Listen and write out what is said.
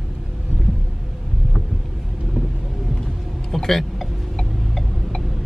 Okay.